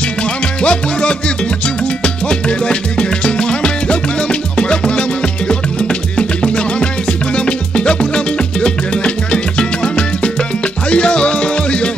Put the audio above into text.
Ọ bụrụ gị bụ Chukwu, ọ bụrụ gị bụ Chukwu. Egbuna m, egbuna m, egbuna m, egbuna m, egbuna m, egbuna m. Ayo.